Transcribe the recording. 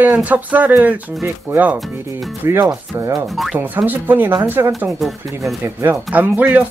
찹쌀을 준비했고요. 미리 불려왔어요. 보통 30분이나 1시간 정도 불리면 되고요. 안 불렸